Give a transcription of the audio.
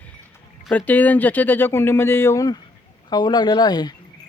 प्रत्येकजण ज्याच्या त्याच्या कुंडीमध्ये येऊन खाऊ लागलेला आहे.